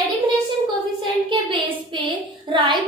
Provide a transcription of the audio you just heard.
Elimination coefficient के base पे।